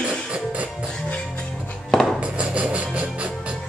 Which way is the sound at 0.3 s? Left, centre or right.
Right.